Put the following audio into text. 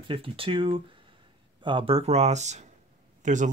52, Burke Ross. There's a